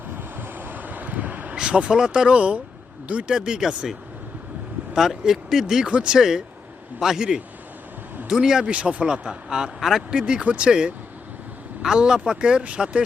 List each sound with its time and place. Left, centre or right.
0.3 s vehicle: right
1.5 s speech: centre
4.9 s speech: centre
5.8 s speech: right
8.6 s speech: right